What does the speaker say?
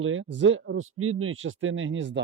З розплідної частини гнізда.